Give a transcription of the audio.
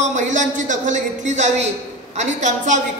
महिलांची दखल घेतली जावी आणि त्यांचा विकास.